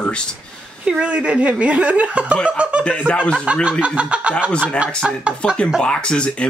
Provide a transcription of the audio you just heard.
He really did hit me in the nose. But that was an accident. The fucking box is